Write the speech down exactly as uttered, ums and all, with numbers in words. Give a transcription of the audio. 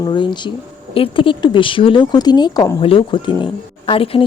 পনেরো ইঞ্চি। এর থেকে একটু বেশি হলেও ক্ষতি নেই, কম হলেও ক্ষতি নেই। আর এখানে।